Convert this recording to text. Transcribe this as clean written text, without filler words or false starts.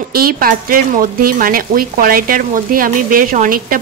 এই পাত্রের মধ্যেই, মানে ওই কড়াইটার মধ্যেই আমি বেশ অনেকটা